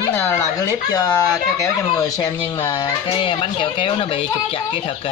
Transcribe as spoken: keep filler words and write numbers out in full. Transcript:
Làm cái clip cho kẹo kéo cho mọi người xem, nhưng mà cái bánh kẹo kéo nó bị trục chặt kỹ thuật rồi.